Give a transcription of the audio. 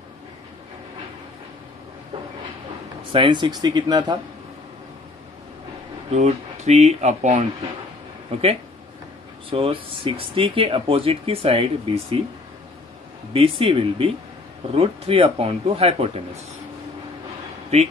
Sine 60 कितना था? √3 upon 2. Okay, so 60 के अपोजिट की side BC, BC will be √3 upon 2 hypotenuse.